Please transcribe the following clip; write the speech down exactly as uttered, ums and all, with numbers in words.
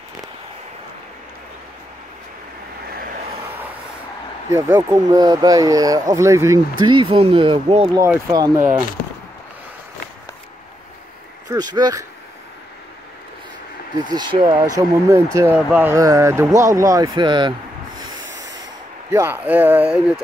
Ja, welkom uh, bij uh, aflevering drie van uh, Wildlife aan uh, Veurnseweg. Dit is uh, zo'n moment uh, waar uh, de wildlife uh, ja, uh, in het